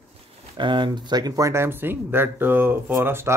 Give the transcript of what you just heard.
And second point I am saying that for a star